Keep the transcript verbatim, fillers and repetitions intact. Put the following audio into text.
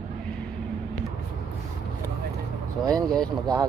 So ayan guys, maghahag.